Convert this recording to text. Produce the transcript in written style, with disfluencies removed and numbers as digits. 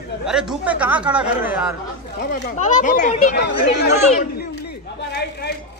अरे धूप में कहाँ खड़ा कर रहे हैं यार? बाबा वो बोटिंग।